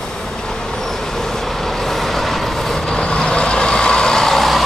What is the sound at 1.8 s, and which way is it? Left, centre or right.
Vehicle, centre.